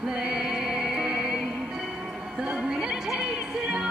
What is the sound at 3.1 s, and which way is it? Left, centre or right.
Music, centre.